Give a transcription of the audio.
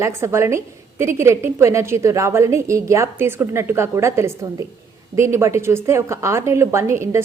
Relax అవ్వాలని, తిరిగి రెట్టింపు ఎనర్జీతో రావాలని ఈ గ్యాప్ తీసుకుంటున్నట్టుగా కూడా తెలుస్తోంది. దీన్ని బట్టి చూస్తే ఒక 6 నెలలు బన్నీ.